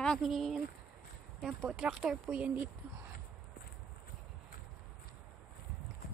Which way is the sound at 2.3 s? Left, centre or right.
Centre.